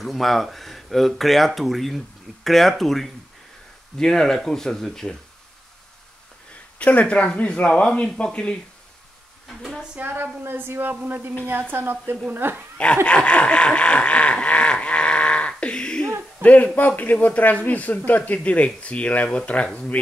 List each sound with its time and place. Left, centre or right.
0.0 s speech: centre
6.8 s a man's voice: left
9.5 s speech: centre
9.9 s a woman's voice: right
13.0 s a sound: centre
16.4 s a man's voice: left